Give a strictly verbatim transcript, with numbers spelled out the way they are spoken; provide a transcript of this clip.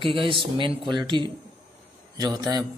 Okay guys, main quality जो होता है।